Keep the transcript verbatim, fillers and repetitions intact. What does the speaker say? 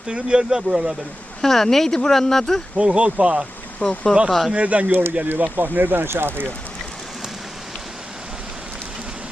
Yerler buralar benim. Ha, neydi buranın adı? Holholpa. Bak su nereden doğru geliyor. Bak bak nereden aşağı akıyor.